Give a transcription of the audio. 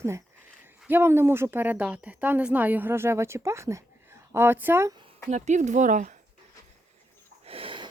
Я вам не можу передати. Та не знаю, рожева чи пахне, а оця на пів двора.